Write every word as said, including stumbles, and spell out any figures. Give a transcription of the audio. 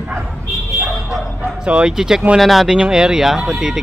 So, i-check muna natin yung area kung titignan.